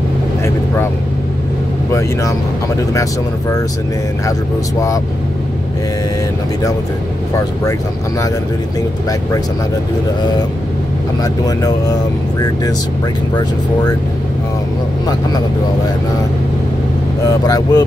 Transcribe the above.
That'd be the problem. But you know, I'm gonna do the master cylinder first, and then Hydroboost swap, and I'll be done with it. As far as the brakes, I'm not gonna do anything with the back brakes. I'm not gonna do the I'm not doing no rear disc brake conversion for it. I'm not gonna do all that, nah. But I will